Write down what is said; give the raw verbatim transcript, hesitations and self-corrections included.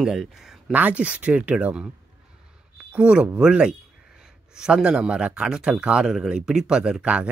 நீங்கள் மேஜிஸ்ட்ரேட்டிடம் கூறவில்லை. சந்தன மர கடத்தல்காரர்களை பிடிப்பதற்காக.